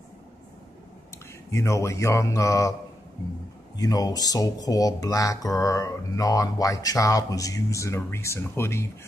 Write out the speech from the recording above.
You know, a young, you know, so-called black or non-white child was using a recent hoodie.